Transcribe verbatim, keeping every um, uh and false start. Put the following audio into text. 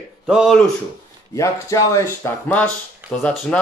To Olusiu, jak chciałeś, tak masz, to zaczynamy.